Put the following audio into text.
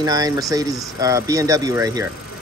Mercedes BMW right here.